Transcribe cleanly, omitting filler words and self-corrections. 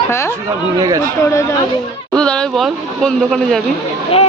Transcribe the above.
হ্যাঁ, ঘুমিয়ে গেছে। কোথায় দাঁড়াবি বল, কোন দোকানে যাবি?